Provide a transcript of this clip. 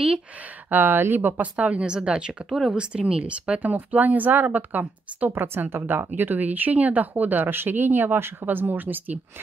Либо поставленной задачи, к которой вы стремились. Поэтому в плане заработка 100% да, идет увеличение дохода, расширение ваших возможностей.